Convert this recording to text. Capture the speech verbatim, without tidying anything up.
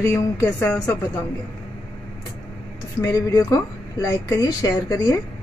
रही हूँ, कैसा सब बताऊंगी। तो फिर मेरे वीडियो को लाइक करिए, शेयर करिए।